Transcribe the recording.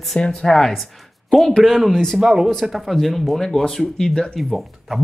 R$ 700. Comprando nesse valor, você está fazendo um bom negócio ida e volta, tá bom?